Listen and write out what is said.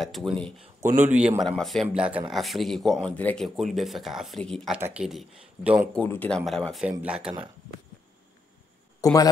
Tuguni ko n'olu ye maramafɛn bila ka na Afiriki, ko on dirait que k'olu bɛ fɛ ka Afiriki attaquer de, donc k'olu tɛna maramafɛn bila ka na. Kuma.